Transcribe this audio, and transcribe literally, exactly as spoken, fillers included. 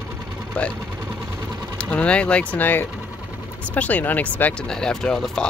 But on a night like tonight, especially an unexpected night after all the fog.